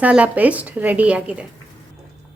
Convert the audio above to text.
Masala paste ರೆಡಿಯಾಗಿದೆ.